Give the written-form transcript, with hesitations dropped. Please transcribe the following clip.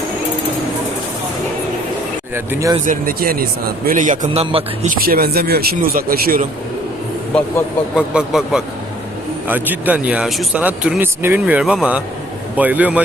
Ya dünya üzerindeki en iyi sanat. Böyle yakından bak, hiçbir şeye benzemiyor. Şimdi uzaklaşıyorum. Bak bak bak bak bak bak bak. Ya cidden ya, şu sanat türünün ismini bilmiyorum ama bayılıyorum.